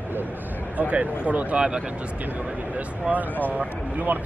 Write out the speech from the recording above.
Okay, prototype, I can just give you maybe this one, or do you want?